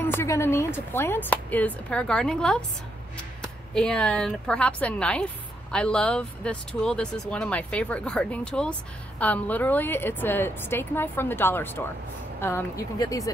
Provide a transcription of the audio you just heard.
Things you're gonna need to plant is a pair of gardening gloves and perhaps a knife. I love this tool. This is one of my favorite gardening tools. Literally, it's a steak knife from the dollar store. You can get these at